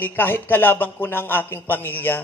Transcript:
Kahit kalaban ko na ang aking pamilya.